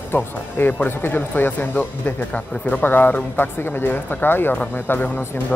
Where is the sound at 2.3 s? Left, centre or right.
Left.